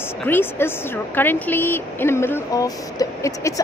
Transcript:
Greece is currently in the middle of it's